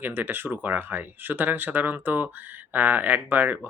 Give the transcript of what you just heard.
কিন্তু এটা শুরু করা হয়। সুতরাং সাধারণত একবার।